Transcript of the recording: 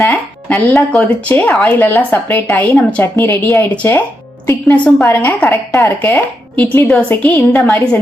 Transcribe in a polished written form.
நல்லா கொதிச்சு ஆயில் எல்லாம் செப்பரேட் ஆகி நம்ம சட்னி ரெடி ஆயிடுச்சு. திக்னஸும் பாருங்க கரெக்டா இருக்கு. இட்லி தோசைக்கு இந்த மாதிரி.